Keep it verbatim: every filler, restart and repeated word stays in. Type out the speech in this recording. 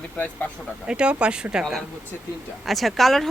Price পাঁচশো টাকা। এটাও পাঁচশো টাকা। কালার হচ্ছে তিনটা। আচ্ছা, কালার।